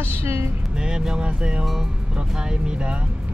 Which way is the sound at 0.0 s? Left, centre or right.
Right.